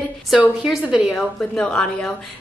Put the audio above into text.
So here's the video with no audio.